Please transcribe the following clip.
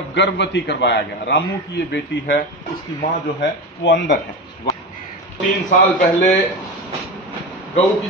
गर्भवती करवाया गया। रामू की ये बेटी है, इसकी माँ जो है वो अंदर है। 3 साल पहले गऊ की।